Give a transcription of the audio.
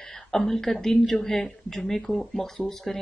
अमल का दिन जो है जुमे को मखसूस करें।